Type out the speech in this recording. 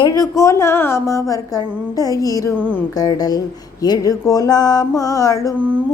எழுகோலாம் அவர் கண்ட இருங்கடல் எழுகோலாமாளும்.